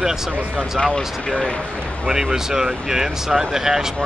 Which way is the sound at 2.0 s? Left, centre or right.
Centre.